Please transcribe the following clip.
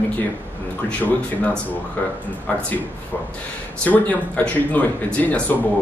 Ключевых финансовых активов. Сегодня очередной день особого